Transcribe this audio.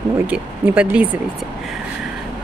Ноги, не подлизывайте.